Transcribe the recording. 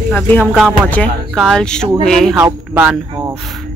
अभी हम कहाँ पहुँचे? कार्लसरूहे हाउप्टबानहोफ।